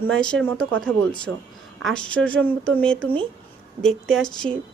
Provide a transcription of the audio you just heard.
বদমায়েশের মতো কথা বলছো। আশ্চর্য তো মেয়ে তুমি। দেখতে আসছি।